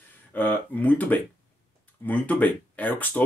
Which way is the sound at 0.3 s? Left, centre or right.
Left.